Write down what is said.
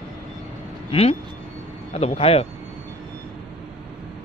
嗯，它怎么开了？